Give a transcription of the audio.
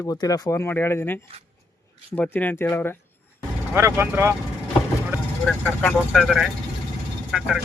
ಗೊತ್ತಿಲ್ಲ, ಫೋನ್ ಮಾಡಿ ಹೇಳಿದ್ದೀನಿ, ಬರ್ತೀನಿ ಅಂತ ಹೇಳವ್ರೆ. ಅವರೇ ಬಂದರು ನೋಡಿ, ಅವರೇ ಕರ್ಕೊಂಡು ಹೋಗ್ತಾ ಇದ್ದಾರೆ. ಕರೆಕ್ಟ್.